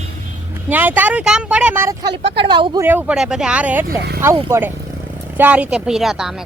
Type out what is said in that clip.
ન્યાય તારું કામ પડે, મારે તો ખાલી પકડવા ઊભું રહેવું પડે બધે હારે, એટલે આવવું પડે. ચાર રીતે ભીરા તા અમે.